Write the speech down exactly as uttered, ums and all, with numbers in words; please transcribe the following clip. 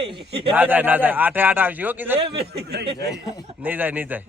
ના જાય, ના જાય, આઠે આઠ આવશે હો કિશન. નહીં જાય, નહીં જાય.